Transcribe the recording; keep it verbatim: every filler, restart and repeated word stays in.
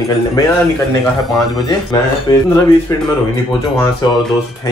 निकलने मेरा निकलने का है पाँच बजे, मैं फिर पंद्रह बीस मिनट में रोहिणी पहुंचूँ वहाँ से, और दोस्त।